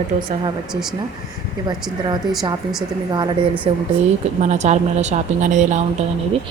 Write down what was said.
సహా వచ్చేసిన. ఇవి వచ్చిన తర్వాత ఈ షాపింగ్స్ అయితే మీకు ఆల్రెడీ తెలిసే ఉంటుంది, మన చార్మినార్లో షాపింగ్ అనేది ఎలా ఉంటుంది అనేది.